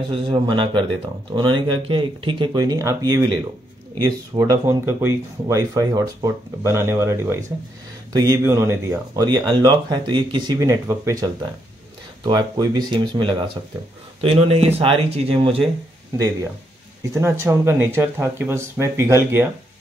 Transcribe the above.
सोचा मना कर देता हूँ। तो उन्होंने कहा कि ठीक है कोई नहीं, आप ये भी ले लो, ये वोडाफोन का कोई वाईफाई हॉटस्पॉट बनाने वाला डिवाइस है, तो ये भी उन्होंने दिया। और ये अनलॉक है तो ये किसी भी नेटवर्क पे चलता है, तो आप कोई भी सिम इसमें लगा सकते हो। तो इन्होंने ये सारी चीज़ें मुझे दे दिया। इतना अच्छा उनका नेचर था कि बस मैं पिघल गया।